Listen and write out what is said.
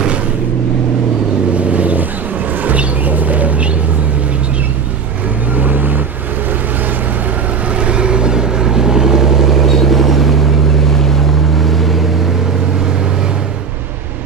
(no speech)